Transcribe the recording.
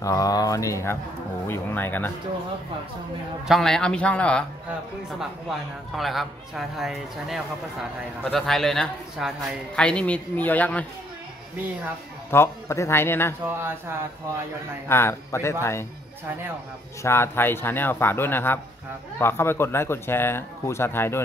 อ๋อ นี่ครับโอ้โหอยู่ข้างในกันนะ โจครับฝากช่องด้วยครับ ช่องอะไรเอามีช่องแล้วเหรอ เพิ่งสมัครเมื่อวานครับ ช่องอะไรครับ ชาไทย Channel ครับภาษาไทยครับ ภาษาไทยเลยนะ ชาไทย ไทยนี่มียอยักษ์ไหม มีครับ เพราะประเทศไทยเนี่ยนะ ชออาชาทออายอนใน ประเทศไทย Channel ครับ ชาไทย Channel ฝากด้วยนะครับ ครับ ฝากเข้าไปกดไลค์กดแชร์ครูชาไทยด้วย